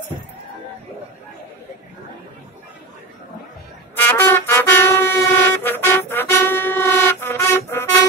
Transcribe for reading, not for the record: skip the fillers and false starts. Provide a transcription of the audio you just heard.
(no speech)